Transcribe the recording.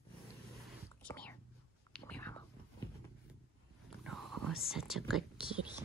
Come here. Come here, Mama. Oh, such a good kitty.